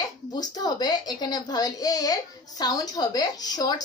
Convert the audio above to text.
বুঝতে হবে এখানে ভাওয়েল এ এর সাউন্ড হবে শর্ট।